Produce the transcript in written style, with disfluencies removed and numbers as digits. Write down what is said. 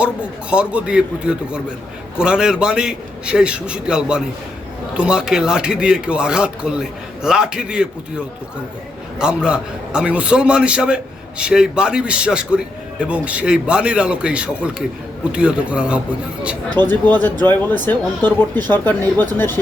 খড়গ দিয়ে প্রতিহত করবেন। কোরআনের বাণী সেই সুশীতল বাণী, তোমাকে লাঠি দিয়ে কেউ আঘাত করলে লাঠি দিয়ে প্রতিহত করব। আমি মুসলমান হিসাবে সেই বাণী বিশ্বাস করি এবং সেই বাণীর আলোকেই সকলকে প্রতিহত করার আহ্বান জানাচ্ছি। সজীব ওয়াজেদ জয় বলেছে, অন্তর্বর্তী সরকার নির্বাচনের।